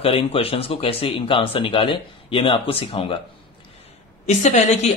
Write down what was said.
करें इन क्वेश्चंस को, कैसे इनका आंसर निकालें, ये मैं आपको सिखाऊंगा। इससे पहले कि